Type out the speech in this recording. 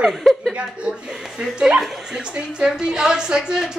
You got 14, 15, 16, 17, oh, 16,